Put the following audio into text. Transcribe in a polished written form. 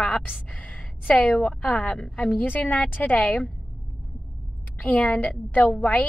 So I'm using that today. And the white